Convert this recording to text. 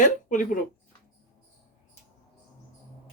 এর পরিপূরক।